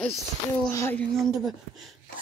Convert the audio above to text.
Is still hiding under the.